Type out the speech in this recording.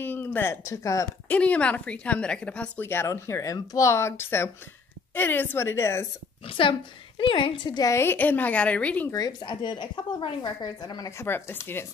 That took up any amount of free time that I could have possibly got on here and vlogged. So it is what it is. So anyway, today in my guided reading groups, I did a couple of running records, and I'm going to cover up the students'